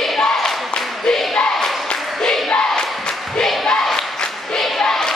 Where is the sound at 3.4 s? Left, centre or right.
Centre.